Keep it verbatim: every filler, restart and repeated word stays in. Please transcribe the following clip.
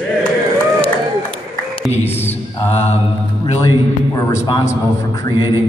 Um, really were responsible for creating.